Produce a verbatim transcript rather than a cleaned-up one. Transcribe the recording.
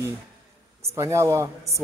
Wspaniała.